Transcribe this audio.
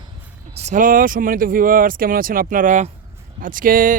Hello সম্মানিত viewers, কেমন আছেন আপনারা? আজকে